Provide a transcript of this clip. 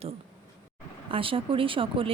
আশা করি সকলে।